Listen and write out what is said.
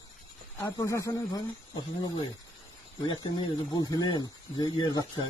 আর প্রশাসনের ভয়। প্রশাসন বলে ওই একটা মেয়ে যে বলছিলেন যে ইয়ের বাচ্চা।